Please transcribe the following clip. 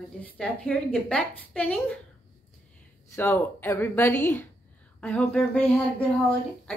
Distaff here to get back spinning. So everybody, I hope everybody had a good holiday. I